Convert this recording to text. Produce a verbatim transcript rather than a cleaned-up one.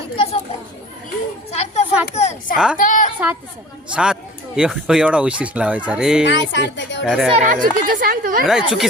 हा? सात सर. सात. एवढा एवढा उशीर लावायचा रे. अरे अरे अरे. चुकीचं सांगतो बरं. नाही, चुकी.